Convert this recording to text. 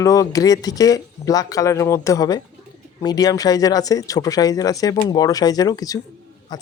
Grey থেকে black কালারের মধ্যে হবে। মিডিয়াম সাইজের আছে, ছোট সাইজের আছে এবং বড় সাইজেরও কিছু আছে।